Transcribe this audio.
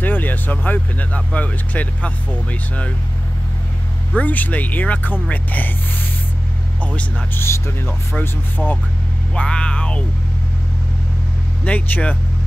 Earlier, so I'm hoping that that boat has cleared a path for me. So Rugeley, here I come, Rippers. Oh, isn't that just stunning? Lot of frozen fog. Wow. Nature.